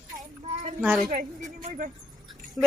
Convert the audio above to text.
Nare.